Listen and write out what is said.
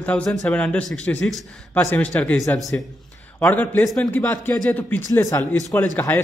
12,766 पर सेमेस्टर के हिसाब से। और अगर प्लेसमेंट की बात किया जाए तो पिछले साल इस कॉलेज का हाईएस्ट।